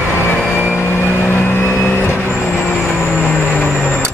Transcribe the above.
(no speech)